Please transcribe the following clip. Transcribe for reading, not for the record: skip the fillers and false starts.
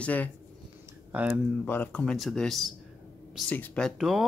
But I've come into this 6-bed.